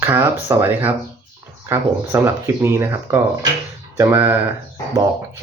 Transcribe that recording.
ครับ สวัสดีครับ ครับผมสำหรับคลิปนี้นะครับก็ จะมาบอก